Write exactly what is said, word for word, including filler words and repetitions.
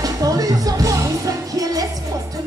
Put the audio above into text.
Don't we say careless fuck.